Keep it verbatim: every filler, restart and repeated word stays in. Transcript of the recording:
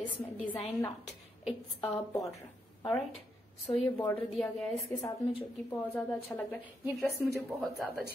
इसमें design not, it's a border. Alright, so ये border दिया गया है इसके साथ में, जो कि बहुत ज्यादा अच्छा लग रहा है। ये ड्रेस मुझे बहुत ज्यादा अच्छी।